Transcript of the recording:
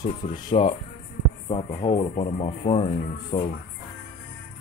Took to the shop, found the hole up under my frame, so.